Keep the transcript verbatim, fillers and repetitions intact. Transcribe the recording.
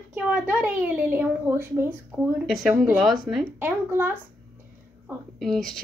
Que eu adorei ele, ele é um roxo bem escuro. Esse é um gloss, né? É um gloss. Ó. Em estilo.